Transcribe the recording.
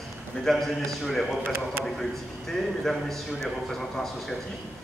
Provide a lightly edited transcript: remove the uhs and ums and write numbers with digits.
Mesdames et messieurs les représentants des collectivités, mesdames, messieurs les représentants associatifs,